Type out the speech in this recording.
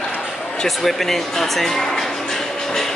Just whipping it, you know what I'm saying?